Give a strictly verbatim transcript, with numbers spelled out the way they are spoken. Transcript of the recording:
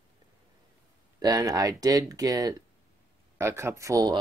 Then I did get a cupful.